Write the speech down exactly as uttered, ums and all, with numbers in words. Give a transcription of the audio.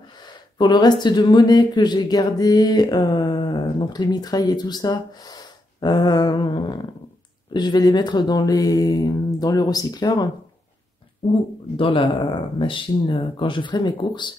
Pour le reste de monnaie que j'ai gardé, euh, donc les mitrailles et tout ça, euh, je vais les mettre dans les, dans le recycleur ou dans la machine quand je ferai mes courses.